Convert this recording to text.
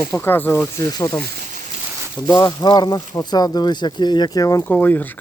Показує, Олексій, що там. Да, гарно. Оця, дивись, як ялинкова іграшка.